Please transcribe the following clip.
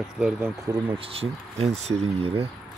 Sıcaklardan korumak için en serin yere.